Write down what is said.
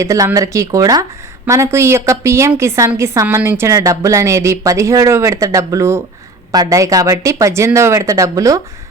రైతులందరికీ కూడా మనకు ఈ యొక్క PM కిసాన్కి సంబంధించిన డబ్బులు అనేది 17వ విడత డబ్బులు పడ్డాయి కాబట్టి 18వ విడత డబ్బులు.